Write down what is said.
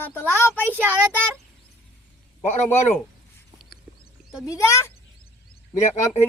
તો લાવો પૈસા હવે તાર. મારો માનો. તો બીજા? બીજા કામ થઈ.